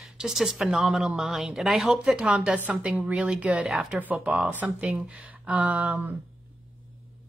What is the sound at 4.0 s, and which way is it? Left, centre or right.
A woman's voice, right.